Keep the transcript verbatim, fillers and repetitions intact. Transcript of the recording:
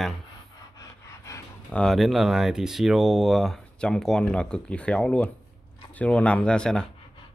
À, đến lần này thì Siro chăm con là cực kỳ khéo luôn. Siro nằm ra xem nào.